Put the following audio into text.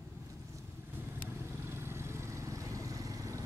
(no speech)